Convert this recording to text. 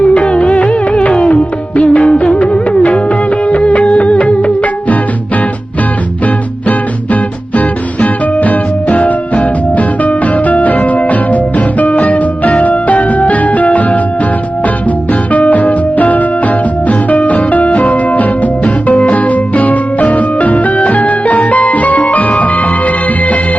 கண்டேன் என் ஜன்னலில்.